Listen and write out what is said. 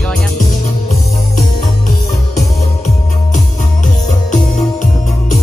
Các bác nhé.